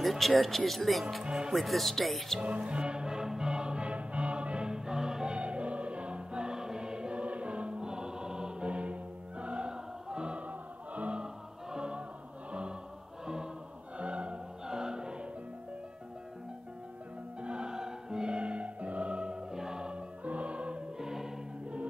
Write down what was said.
The Church's link with the state.